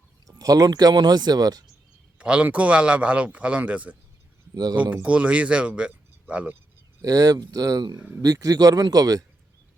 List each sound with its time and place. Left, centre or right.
0.3 s speech: right
2.1 s a man's voice: centre
4.5 s speech: right
5.0 s speech: centre
7.0 s speech: right